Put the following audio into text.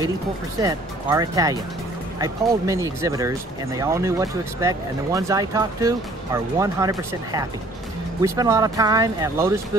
84% are Italian. I polled many exhibitors and they all knew what to expect, and the ones I talked to are 100% happy. We spent a lot of time at Lotus booth.